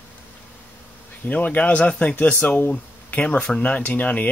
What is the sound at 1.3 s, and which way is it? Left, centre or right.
Speech, left.